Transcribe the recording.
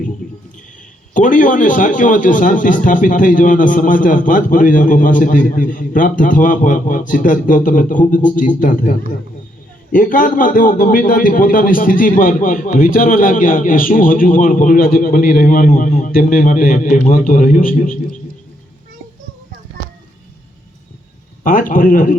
કોળીઓ અને શાક્યો વચ્ચે શાંતિ સ્થાપિત થઈ જવાના સમાચાર પાંચ પરિવ્રાજકો પાસેથી પ્રાપ્ત થવા પર સિદ્ધાર્થ ગૌતમને ખૂબ જ ચિંતા થઈ. એકાંતમાં તેઓ ગંભીરતાથી પોતાની સ્થિતિ પર વિચારવા લાગ્યા કે શું હજુ પણ પરિવ્રાજક બની રહેવાનું તેમને માટે કોઈ મહત્વ રહ્યું છે? પાંચ પરિવ્રાજક.